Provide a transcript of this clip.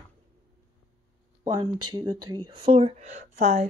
1, 2, 3, 4, 5,